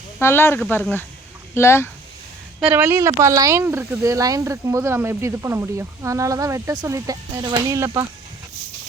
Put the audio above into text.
நல்லா இருக்குது பாருங்க. இல்லை வேறு வழி இல்லைப்பா, லைன் இருக்குது. லைன் இருக்கும்போது நம்ம எப்படி இது பண்ண முடியும்? அதனால தான் வெட்ட சொல்லிட்டேன், வேறு வழி இல்லைப்பா.